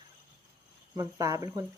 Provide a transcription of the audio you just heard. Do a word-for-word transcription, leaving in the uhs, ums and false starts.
มันตาเป็นคน